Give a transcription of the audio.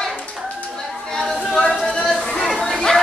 Let's have a score for the superhero.